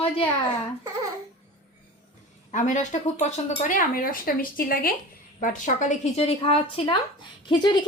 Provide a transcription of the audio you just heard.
মজা। আমের রসটা খুব পছন্দ করে, আমের রসটা মিষ্টি লাগে। বাট সকালে খিচুড়ি খাওয়াচ্ছিলাম, খিচুড়ি।